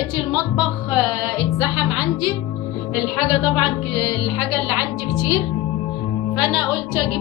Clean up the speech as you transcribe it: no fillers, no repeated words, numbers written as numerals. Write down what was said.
المطبخ اتزحم عندي الحاجة، طبعا الحاجة اللي عندي كتير، فأنا قلت أجيب.